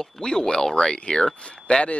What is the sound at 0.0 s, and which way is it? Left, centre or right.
Speech, centre.